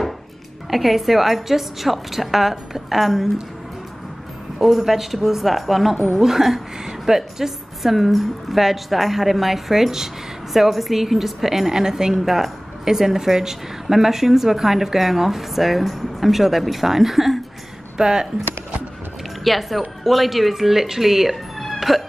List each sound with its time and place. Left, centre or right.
0.7 s a woman's voice: centre
4.6 s a woman's voice: centre
12.1 s a woman's voice: centre
17.9 s a woman's voice: right
19.4 s a woman's voice: centre
21.7 s hiccup: centre